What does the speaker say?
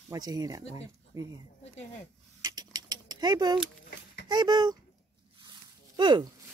Watch your hand out the way. Yeah. Look at her. Hey, boo. Hey, boo. Boo.